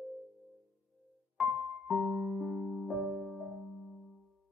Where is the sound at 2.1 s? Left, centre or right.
Centre.